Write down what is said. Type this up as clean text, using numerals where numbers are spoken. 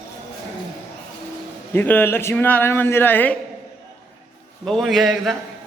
इकडं लक्ष्मीनारायण मंदिर आहे, बघून घ्या एकदा.